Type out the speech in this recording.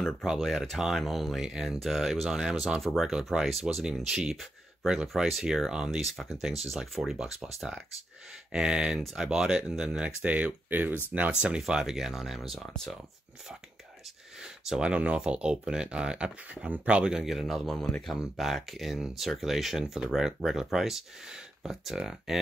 Probably at a time only, and it was on Amazon for regular price. It wasn't even cheap. Regular price here on these fucking things is like 40 bucks plus tax. And I bought it, and then the next day it was, now it's 75 again on Amazon. So fucking guys. So I don't know if I'll open it. I'm probably going to get another one when they come back in circulation for the regular price. But